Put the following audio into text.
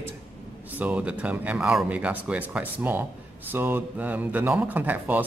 So the term mr omega square is quite small. So the normal contact force